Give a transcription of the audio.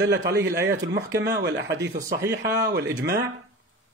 دلت عليه الآيات المحكمة والأحاديث الصحيحة والإجماع.